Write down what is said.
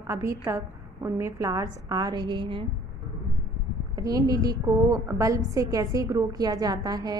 अभी तक उनमें फ्लावर्स आ रहे हैं। रेन लिली को बल्ब से कैसे ग्रो किया जाता है।